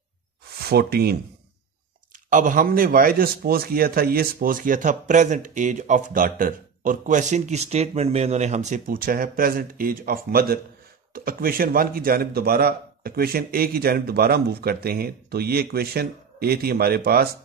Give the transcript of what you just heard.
14। अब हमने y जो सपोज किया था, ये सपोज किया था present as of daughter, और क्वेश्चन की स्टेटमेंट में उन्होंने हमसे पूछा है present age of mother. तो इक्वेशन 1 की जानिब दोबारा, इक्वेशन ए की जानिब दोबारा मूव करते हैं। तो ये इक्वेशन ए थी हमारे पास।